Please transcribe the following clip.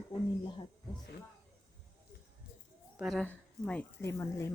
Kunin lahat kasi para may lemon-lemon.